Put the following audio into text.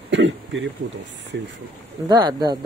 Перепутал с сельфом. Да.